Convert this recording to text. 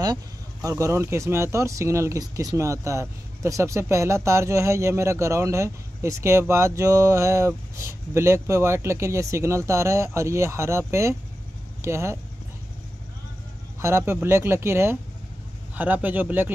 है और ग्राउंड किस में आता है और सिग्नल किस किस में आता है। तो सबसे पहला तार जो है ये मेरा ग्राउंड है। इसके बाद जो है ब्लैक पे वाइट लकीर, ये सिग्नल तार है। और ये हरा पे क्या है, हरा पे ब्लैक लकीर है, हरा पे जो ब्लैक।